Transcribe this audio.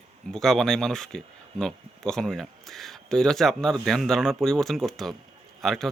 বোকা বানাই মানুষকে? নো, কখনোই না। তো এটা হচ্ছে আপনার ধ্যান ধারণার পরিবর্তন করতে হবে। আরেকটা।